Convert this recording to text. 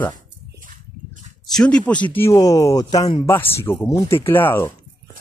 Si un dispositivo tan básico como un teclado